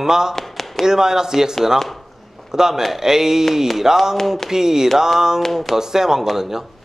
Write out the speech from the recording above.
1 마이너스 2x 되나? 그 다음에 A랑 B랑 덧셈 한 거는요?